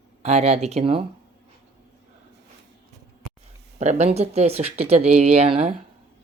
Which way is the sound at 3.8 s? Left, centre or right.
Right.